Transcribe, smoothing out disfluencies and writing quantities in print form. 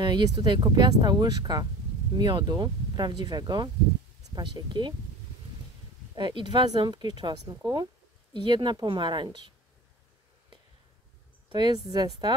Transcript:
Jest tutaj kopiasta łyżka miodu prawdziwego z pasieki i dwa ząbki czosnku i jedna pomarańcz. To jest zestaw.